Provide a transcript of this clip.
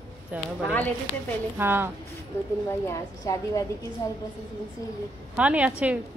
चलो बढ़िया। वहाँ लेते थे पहले। हाँ। 2-3 बार यहाँ से शादी वादी के सारे ड्रेसेस इनसे ही ली। हाँ नहीं अच्छे।